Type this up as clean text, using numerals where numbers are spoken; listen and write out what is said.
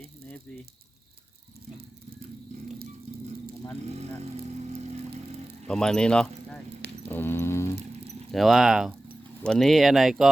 ใน FC ประมาณนี้นะ ประมาณนี้เนาะ ใช่ แต่ว่าวันนี้แอนไนก็